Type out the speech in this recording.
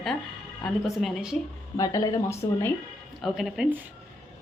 అందుకోసమే అనేసి బట్టలు అయితే మస్తు ఉన్నాయి. ఓకేనా ఫ్రెండ్స్?